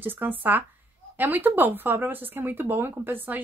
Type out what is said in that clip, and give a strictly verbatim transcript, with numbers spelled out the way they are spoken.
Descansar. É muito bom, vou falar pra vocês que é muito bom. Em compensação, a